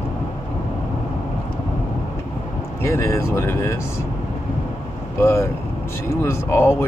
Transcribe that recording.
It is what it is. But she was always